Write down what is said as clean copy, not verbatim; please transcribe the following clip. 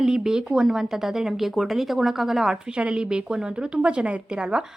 ಬೇಕು ಅನ್ನುವಂಥದ್ದಾದರೆ ನಮಗೆ ಗೋಲ್ಡಲ್ಲಿ ತೊಗೊಳಕ್ಕಾಗಲ್ಲ, ಆರ್ಟಿಫಿಷಿಯಲಲ್ಲಿ ಬೇಕು ಅನ್ನುವಂಥವ್ರು ತುಂಬ ಜನ ಇರ್ತೀರಲ್ವ.